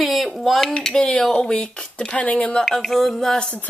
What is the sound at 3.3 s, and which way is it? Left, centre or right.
Speech, left.